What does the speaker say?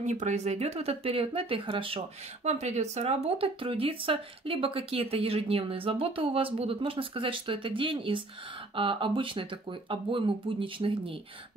Не произойдет в этот период, но это и хорошо. Вам придется работать, трудиться, либо какие-то ежедневные заботы у вас будут. Можно сказать, что это день из обычной такой обоймы будничных дней.